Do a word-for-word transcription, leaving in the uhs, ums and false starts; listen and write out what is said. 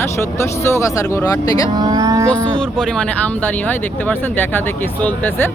সত্তর চৌগাছার গরুহাট থেকে প্রচুর পরিমাণে আমদানি হয়, দেখতে পাচ্ছেন, দেখা দেখি চলতেছে।